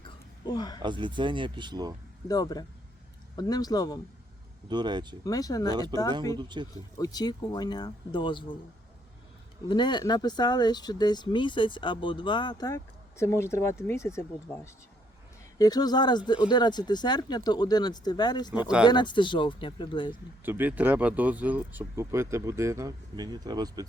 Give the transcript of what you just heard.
Ох. А zlecenie пішло. Добре. Одним словом, До речі, ми ще на зараз прийдемо, етапі буду вчити. Очікування дозволу. Вони написали, що десь місяць або два, так? Це може тривати місяць або два ще. Якщо зараз 11 серпня, то 11 вересня, Ну, так. 11 жовтня приблизно. Тобі треба дозвіл, щоб купити будинок, мені треба.